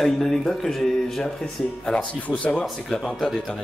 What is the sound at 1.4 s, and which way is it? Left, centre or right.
Speech, left.